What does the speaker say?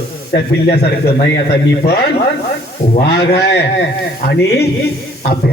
त्या पिल्ल्यासारखं. नाही, आता मी पण वाघ आहे आणि.